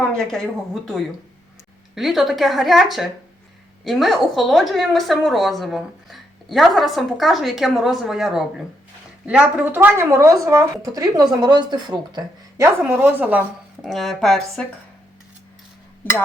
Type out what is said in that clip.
Вам, як я його готую. Літо таке гаряче, і ми охолоджуємося морозивом. Я зараз вам покажу, яке морозиво я роблю. Для приготування морозива потрібно заморозити фрукти. Я заморозила персик,